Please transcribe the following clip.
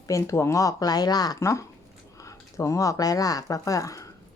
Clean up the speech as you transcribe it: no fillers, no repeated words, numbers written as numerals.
เป็นถั่วงอกไร้รากเนาะ ถั่วงอกไร้รากแล้วก็